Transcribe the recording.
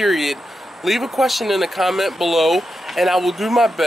Period. Leave a question in the comment below, and I will do my best.